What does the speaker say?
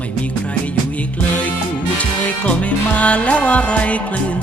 ไม่มีใครอยู่อีกเลย คู่เชยก็ไม่มาแล้วอะไรคลื่น